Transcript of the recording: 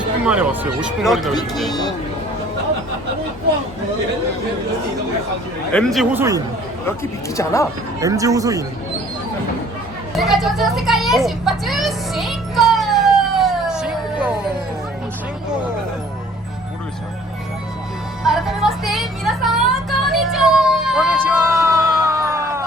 10분 만에 왔어요. 50분 걸린다고 그랬는데. MZ 호소인. 럭키 비키잖아. MZ 호소인. 世界上の世界へ出発進行。 신고 신고 모르겠어요. 改めまして皆さんこんにちは。こんにちは.